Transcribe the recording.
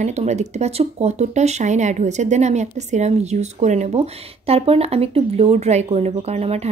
তোমরা দেখতে পাচ্ছ কতটা শাইন অ্যাড হয়েছে। দেন আমি একটা সেরাম ইউজ করে নেব। তারপর না আমি একটু ব্লো ড্রাই করে নেবো, কারণ আমার।